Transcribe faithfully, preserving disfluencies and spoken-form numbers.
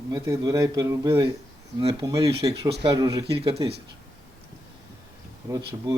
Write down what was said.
Ми тих дверей переробили, не помилюся, якщо скажу, вже кілька тисяч. Коротше, були.